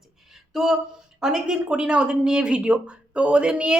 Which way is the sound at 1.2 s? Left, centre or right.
Centre.